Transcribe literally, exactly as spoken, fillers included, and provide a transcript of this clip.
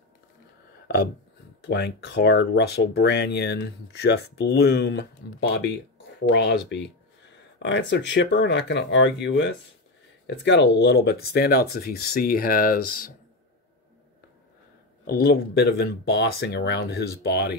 A blank card, Russell Branyan, Jeff Bloom, Bobby Crosby. All right, so Chipper, not gonna argue with. It's got a little bit. The standouts, if you see, has a little bit of embossing around his body.